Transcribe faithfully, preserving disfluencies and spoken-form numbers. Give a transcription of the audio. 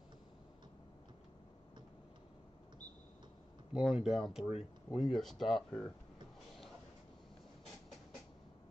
We're only down three. We can get a stop here.